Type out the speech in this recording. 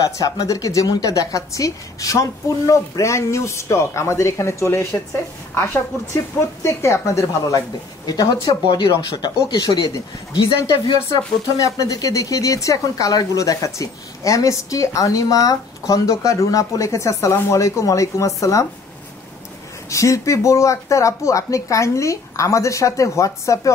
আছে। আপনাদেরকে যেমনটা দেখাচ্ছি, সম্পূর্ণ brand new stock আমাদের এখানে চলে এসেছে। আশা করছি প্রত্যেকটাই আপনাদের ভালো লাগবে। এটা হচ্ছে বডির অংশটা। ওকে, সরিয়ে দিন। ডিজাইনটা ভিউয়ার্সরা প্রথমে আপনাদেরকে দেখিয়ে দিয়েছি, এখন কালারগুলো দেখাচ্ছি। MST Anima Khandakar রুনাপু লিখেছে আসসালামু আলাইকুম। ওয়ালাইকুম আসসালাম। শিল্পী বড়ুয়া আক্তার আপু, আপনি কাইন্ডলি আমাদের সাথে হোয়াটসঅ্যাপে।